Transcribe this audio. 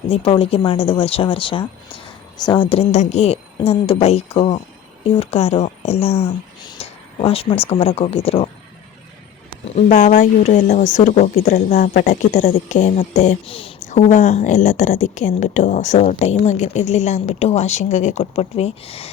ದೀಪಾವಳಿಗೆ ಮಾಡೋದು ವರ್ಷ ವರ್ಷ. ಸೊ ಅದರಿಂದಾಗಿ ನಂದು ಬೈಕು, ಇವ್ರ ಕಾರು ಎಲ್ಲ ವಾಶ್ ಮಾಡಿಸ್ಕೊಂಬರಕ್ಕೆ ಹೋಗಿದ್ರು. ಬಾವ ಇವರು ಎಲ್ಲ ಹೊಸೂರ್ಗೆ ಹೋಗಿದ್ರಲ್ವ, ಪಟಾಕಿ ತರೋದಕ್ಕೆ ಮತ್ತು ಹೂವು ಎಲ್ಲ ತರೋದಕ್ಕೆ ಅಂದ್ಬಿಟ್ಟು. ಸೊ ಟೈಮಾಗಿ ಇರಲಿಲ್ಲ ಅಂದ್ಬಿಟ್ಟು ವಾಷಿಂಗಿಗೆ ಕೊಟ್ಬಿಟ್ವಿ.